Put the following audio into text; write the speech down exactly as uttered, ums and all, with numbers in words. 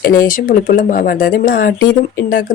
ലേശം പുളിപ്പുള്ള മാവാണ്. അതായത് നമ്മൾ ആട്ടിയതും ഉണ്ടാക്കുന്ന.